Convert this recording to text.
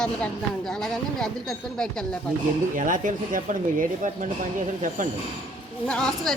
కడుతున్నామండి. అలాగని మేము అద్దెలు కట్టుకొని బయటకు వెళ్ళలేకపోతున్నాం. మీకు ఎందుకు ఎలా తెలుసు చెప్పండి. మీరు ఏ డిపార్ట్మెంట్ పనిచేసారో చెప్పండి. హాస్టల్.